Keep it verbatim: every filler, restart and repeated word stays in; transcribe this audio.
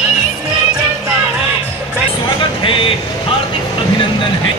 इसमें चलता है। स्वागत है, हार्दिक अभिनंदन है।